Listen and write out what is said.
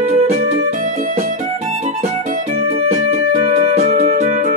(no speech)